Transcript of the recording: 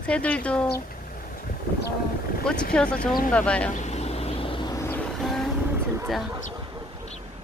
새들도 꽃이 피어서 좋은가 봐요. 아, 진짜.